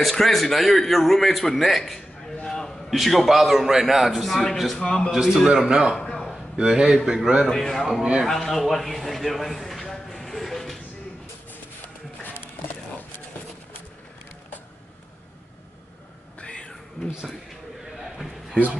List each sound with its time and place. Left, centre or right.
0.1 s a man's voice: centre
2.4 s a sound: centre
3.0 s a man's voice: centre
4.1 s a man's voice: centre
4.7 s a man's voice: centre
5.1 s a man's voice: centre
7.4 s a man's voice: centre
8.3 s a sound: centre
16.3 s cat: left
17.9 s a sound: centre